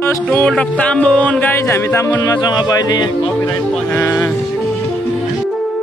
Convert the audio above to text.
Toll of Tambun guys, हामी ताम्बुनमा छौँ अब अहिले।